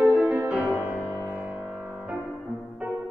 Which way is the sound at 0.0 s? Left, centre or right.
Right.